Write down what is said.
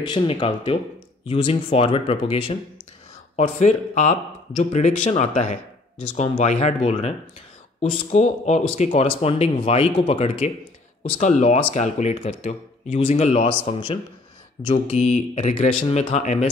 Prediction निकालते हो using forward propagation, और फिर आप जो प्रिडिक्शन आता है जिसको हम वाई हैट बोल रहे हैं उसको और उसके कॉरस्पॉन्डिंग वाई को पकड़ के उसका लॉस कैलकुलेट करते हो using a loss function, जो कि रिग्रेशन में था।